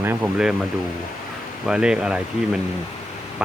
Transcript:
นั้นผมเริ่มมาดู ว่าเลขอะไรที่มัน